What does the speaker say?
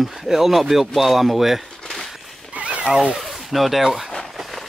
It'll not be up while I'm away. I'll no doubt